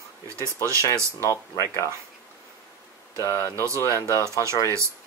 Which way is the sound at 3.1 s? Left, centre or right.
Left.